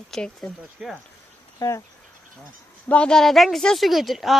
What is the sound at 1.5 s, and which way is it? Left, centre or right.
Speech, left.